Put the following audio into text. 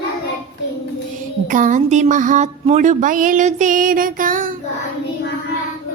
గాంధీ మహాత్ముడు బయలుదేరగా.